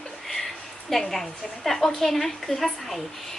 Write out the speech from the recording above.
ยังไงใช่ไหมแต่โอเคนะ คือถ้าใส่